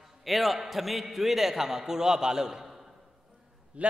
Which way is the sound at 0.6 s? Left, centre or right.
Centre.